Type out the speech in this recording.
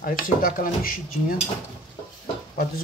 Aí você dá aquela mexidinha para.